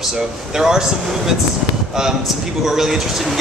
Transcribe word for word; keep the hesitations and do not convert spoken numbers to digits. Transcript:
So there are some movements, um, some people who are really interested in